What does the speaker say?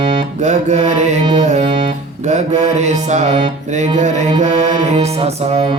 ग ग रे ग, ग ग रे सा, रे ग रे ग रे सा सा.